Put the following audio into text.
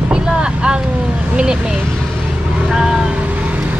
Pila ang Minute Maid?